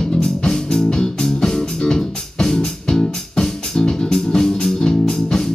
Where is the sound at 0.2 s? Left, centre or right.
Centre.